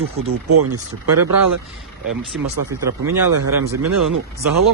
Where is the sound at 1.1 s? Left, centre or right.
Right.